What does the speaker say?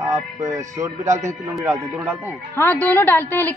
आप शॉर्ट भी डालते हैं कि लॉन्ग भी डालते हैं? दोनों डालते हैं? हाँ, दोनों डालते हैं।